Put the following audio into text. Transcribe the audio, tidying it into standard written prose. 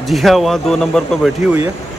जी हाँ, वहाँ 2 नंबर पर बैठी हुई है।